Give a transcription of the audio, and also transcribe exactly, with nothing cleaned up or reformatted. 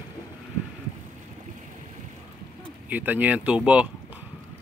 Kita nyo yung tubo.